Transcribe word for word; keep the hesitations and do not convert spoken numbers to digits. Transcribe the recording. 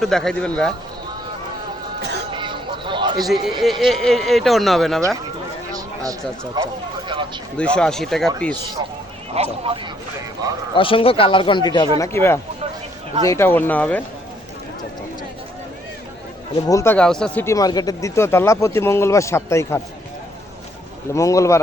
একটু দেখাই দিবেন ভাই। এই যে এ- এ- এ- এ- এটা অন্য হবে না ভাই? আচ্ছা আচ্ছা আচ্ছা, দুইশো আশি টাকা পিস। আচ্ছা, অসংখ্য কালার কোয়ান্টিটি হবে নাকি ভাই? যে এটা অন্য হবে। আচ্ছা আচ্ছা আচ্ছা, তাহলে ভুলতা গাউসিয়া সিটি মার্কেটের দ্বিতীয় তলা, প্রতি মঙ্গলবার সাপ্তাহিক হাট। তাহলে মঙ্গলবার।